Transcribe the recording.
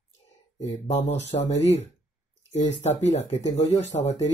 Vamos a medir esta pila que tengo yo, esta batería.